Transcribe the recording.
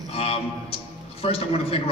First, I want to thank